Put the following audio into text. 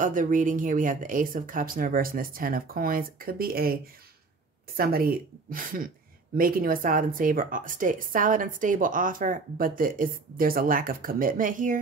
Of the reading here, we have the Ace of Cups in reverse and this Ten of Coins. Could be somebody making you a solid and stable offer, but there's a lack of commitment here.